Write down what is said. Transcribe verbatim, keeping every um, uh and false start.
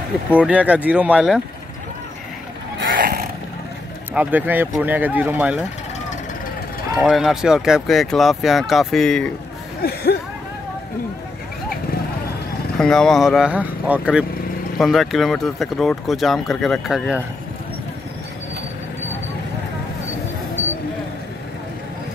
ये पूर्णिया का zero mile है, आप देख रहे हैं ये पूर्णिया का जीरो माइल है। और एनआरसी और कैब के खिलाफ यहाँ काफ़ी हंगामा हो रहा है और करीब पंद्रह किलोमीटर तक रोड को जाम करके रखा गया है।